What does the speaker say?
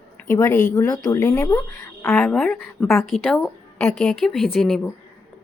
এবার এইগুলো তুলে নেব, আবার বাকিটাও একে একে ভেজে নেব।